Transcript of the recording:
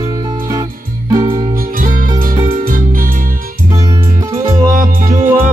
จวบจวบ